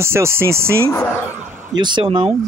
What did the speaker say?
O seu sim, sim e o seu não,